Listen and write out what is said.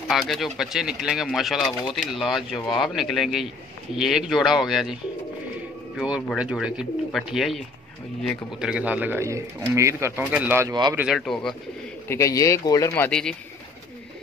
आगे जो बच्चे निकलेंगे माशाल्लाह बहुत ही लाजवाब निकलेंगे। ये एक जोड़ा हो गया जी, प्योर बड़े जोड़े की पट्टी है ये, और ये कबूतर के साथ लगाई है। उम्मीद करता हूँ कि लाजवाब रिजल्ट होगा। ठीक है, ये गोल्डन मादी जी।